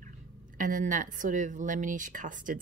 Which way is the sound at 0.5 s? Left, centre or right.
Right.